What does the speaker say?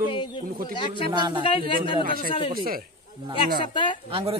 কোনো ক্ষতিপূরণ না, না, কিচ্ছু দেয় নাই। সাহায্য করছে? না। এক সপ্তাহ। আঙ্গরে।